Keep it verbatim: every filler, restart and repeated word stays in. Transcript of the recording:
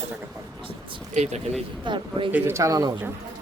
টাকা per piece. এই দেখেন, এই যে তারপরে এই যে চার আনা ওজন।